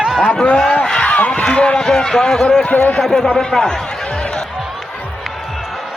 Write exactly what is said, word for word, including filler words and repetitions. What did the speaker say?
আপনারা হাত দিয়ে রাখেন, দয়া করে কেউ কাছে যাবেন না।